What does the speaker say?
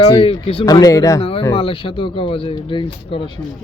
ওই কিছু আপনি এটা না, ওই মালের সাথেও খাওয়া যায় ড্রিঙ্কস করার সময়।